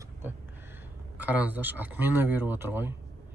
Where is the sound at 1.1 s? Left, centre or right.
Centre.